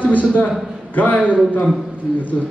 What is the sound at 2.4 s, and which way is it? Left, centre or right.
Speech, centre.